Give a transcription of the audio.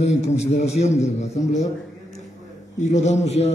En consideración de la Asamblea y lo damos ya.